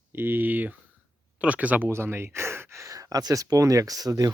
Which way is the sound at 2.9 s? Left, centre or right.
Right.